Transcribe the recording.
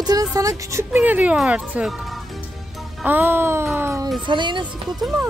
Scooter'ın sana küçük mü geliyor artık? Aa, sana yeni scooter mı?